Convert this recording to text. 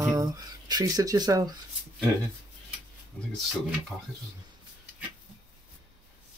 Treated yourself. Yeah. I think it's still in the packet, isn't it?